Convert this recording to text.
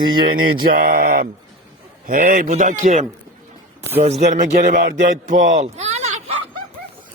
Yeneceğim. Hey, bu da kim? Gözlerimi geri ver Deadpool. Ne alaka?